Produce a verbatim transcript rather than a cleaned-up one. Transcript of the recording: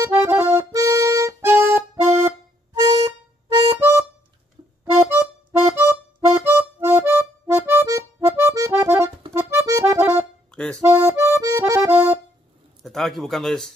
Es. Me estaba equivocando, es.